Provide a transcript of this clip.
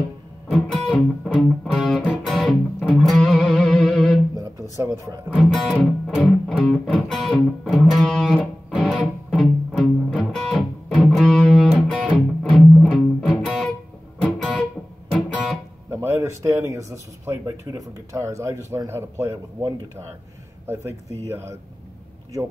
And then up to the 7th fret. Now my understanding is this was played by two different guitars. I just learned how to play it with one guitar. I think the Joe